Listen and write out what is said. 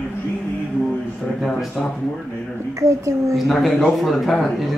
Third down, stop him. He's not going to go for the pass.